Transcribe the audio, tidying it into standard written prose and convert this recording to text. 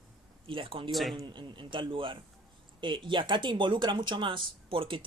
Y la escondió en tal lugar. Y acá te involucra mucho más porque